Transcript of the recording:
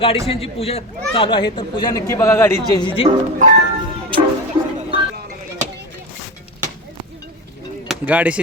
गाडीशांची पूजा चालू आहे, तर पूजा नक्की बघा गाडीची. गाडी.